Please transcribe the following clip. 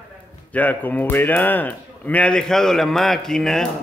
Ya, como verá, me ha dejado la máquina.